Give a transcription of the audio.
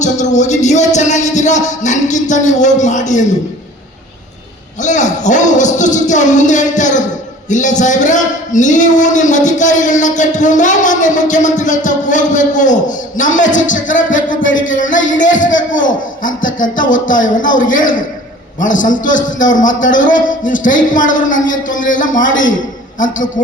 ಚಂದ್ರ ಹೋಗಿ ನೀವೇ ಚೆನ್ನಾಗಿದ್ದೀರಾ, ನನ್ಗಿಂತ ನೀವು ಹೋಗಿ ಮಾಡಿ ಅಂದರು. ಅಲ್ಲ, ಅವರು ವಸ್ತುಸ್ಥಿತಿ ಅವ್ರ ಮುಂದೆ ಹೇಳ್ತಾ ಇರೋದು. ಇಲ್ಲ ಸಾಹೇಬ್ರ, ನೀವು ನಿಮ್ಮ ಅಧಿಕಾರಿಗಳನ್ನ ಕಟ್ಕೊಂಡು ಮಾನ್ಯ ಮುಖ್ಯಮಂತ್ರಿಗಳ ತಕ್ಕ ಹೋಗ್ಬೇಕು, ನಮ್ಮ ಶಿಕ್ಷಕರ ಬೇಕು ಬೇಡಿಕೆಗಳನ್ನ ಈಡೇರಿಸಬೇಕು ಅಂತಕ್ಕಂಥ ಒತ್ತಾಯವನ್ನು ಅವ್ರಿಗೆ ಹೇಳಿದ್ರು. ಬಹಳ ಸಂತೋಷದಿಂದ ಅವ್ರು ಮಾತಾಡಿದ್ರು. ನೀವು ಸ್ಟ್ರೈಕ್ ಮಾಡಿದ್ರು ನನಗೇನು ತೊಂದರೆ ಇಲ್ಲ, ಮಾಡಿ ಅಂತಲೂ ಕೂಡ.